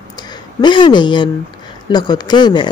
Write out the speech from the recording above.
مهنيا، لقد كان.